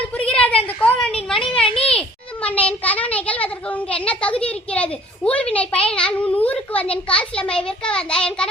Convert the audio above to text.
புரிகிறது அந்த கோவலனின் மனைவி நீ. மன்ன என் கணவனை இகழ்வதற்கு உனக்கு என்ன தகுதி இருக்கிறது? ஊழ்வினை பயனால் உன் ஊருக்கு வந்து என் கால் சிலம்பை விற்க வந்த என்.